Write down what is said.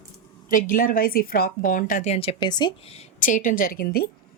Regular wise ఈ frock బాగుంటుంది అని చెప్పేసి చేయటం జరిగింది.